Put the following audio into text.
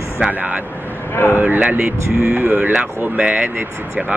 Salade, la laitue, la romaine, etc.